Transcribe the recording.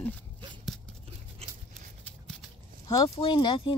Hopefully nothing.